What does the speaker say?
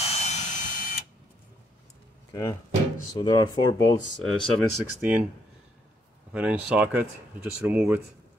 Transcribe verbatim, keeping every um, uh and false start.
Okay, so there are four bolts, uh, seven sixteen of an inch socket. You just remove it.